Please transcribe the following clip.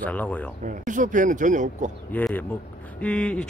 잘나고요. 예. 취소 피해는 전혀 없고. 예, 뭐, 이